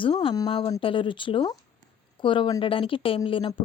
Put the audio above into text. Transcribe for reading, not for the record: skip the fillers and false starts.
అమ్మ వంటల రుచులు కూర వండడానికి టైం లేనప్పుడు.